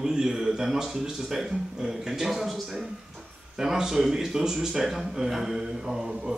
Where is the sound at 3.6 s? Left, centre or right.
Centre.